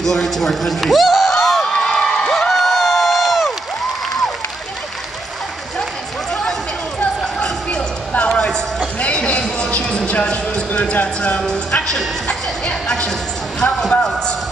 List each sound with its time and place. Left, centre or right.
0.0 s a man's voice: centre
1.4 s crowd: centre
7.3 s a sound: centre
10.7 s speech: left
11.3 s speech: centre
12.6 s a sound: centre